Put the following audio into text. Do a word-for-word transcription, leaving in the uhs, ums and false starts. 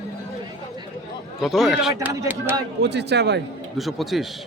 কত? পঁচিশ চা ভাই। দুশো পঁচিশ।